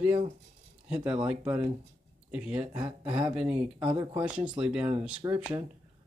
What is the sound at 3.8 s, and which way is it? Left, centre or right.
Speech, centre.